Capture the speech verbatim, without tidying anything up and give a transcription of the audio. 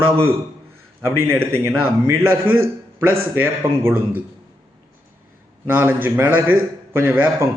உணவு அப்படின்னு எடுத்தீங்கன்னா மிளகு ப்ளஸ் வேப்பங்கொழுந்து, நாலஞ்சு மிளகு, கொஞ்சம் வேப்பம்.